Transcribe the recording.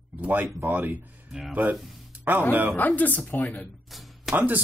light body. Yeah. But I don't know. I'm disappointed.